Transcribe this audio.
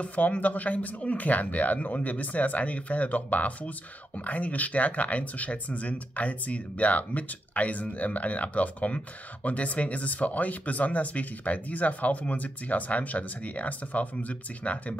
Formen doch wahrscheinlich ein bisschen umkehren werden. Und wir wissen ja, dass einige Pferde doch barfuß um einiges stärker einzuschätzen sind, als sie ja mit Eisen an den Ablauf kommen. Und deswegen ist es für euch besonders wichtig, bei dieser V75 aus Halmstad, das ist ja die erste V75 nach dem